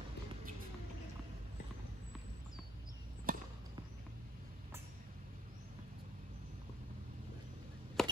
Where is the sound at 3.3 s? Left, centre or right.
Right.